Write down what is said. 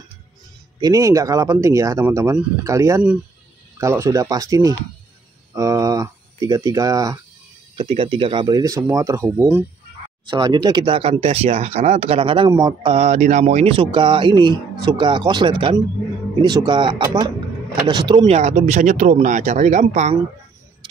Ini nggak kalah penting ya teman-teman. Kalian kalau sudah pasti nih ketiga-tiga kabel ini semua terhubung. Selanjutnya kita akan tes ya, karena kadang-kadang dinamo ini suka koslet kan. Ini suka apa? Ada setrumnya atau bisa nyetrum. Nah, caranya gampang.